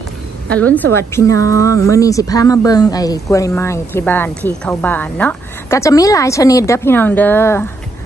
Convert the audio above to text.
อรุณสวัสดิ์พี่น้อง มื้อนี้สิพามาเบิ่งไอ้กล้วยไม้ที่บ้านที่เขาบานเนาะ ก็จะมีหลายชนิดเด้อพี่น้องเด้อ